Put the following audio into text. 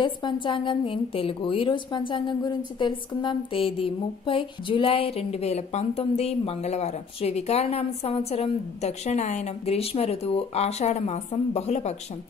పంచాంగం ఇన్ తెలుగు. ఈ రోజు పంచాంగం గురించి తెలుసుకుందాం. తేదీ 30 జూలై 2019 మంగళవారం. శ్రీ వికారినామ సంవత్సరం, దక్షిణాయనం, గ్రీష్మ ఋతువు, ఆషాఢ మాసం, బహుళపక్షం.